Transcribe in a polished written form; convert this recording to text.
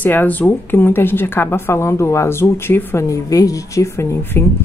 Ser azul, que muita gente acaba falando azul Tiffany, verde Tiffany, enfim.